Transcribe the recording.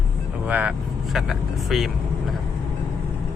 หรือว่าคณะฟิล์มนะครับ